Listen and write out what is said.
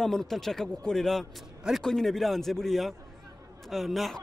Amanota nshaka gukorera, ariko nyine biranze buriya.